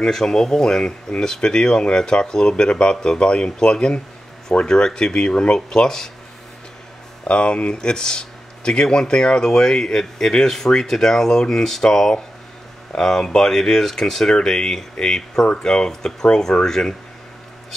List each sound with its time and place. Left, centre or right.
0.0 s speech: centre
7.2 s speech: left